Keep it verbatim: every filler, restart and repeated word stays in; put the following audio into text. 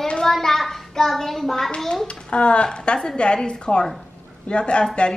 The one that Gavin bought me. Uh, that's in Daddy's car. You have to ask Daddy.